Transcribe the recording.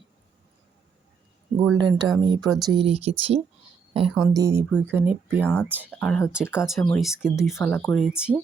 গোল্ডেনটা আমি এই পর্যায়ে রেখেছি। এখন দিয়ে দিব এখানে পেঁয়াজ আর হচ্ছে কাঁচামরিচকে দুই ফালা করেছি।